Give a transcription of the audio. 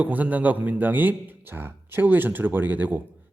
공산당과 국민당이 자, 최후의 전투를 벌이게 되고.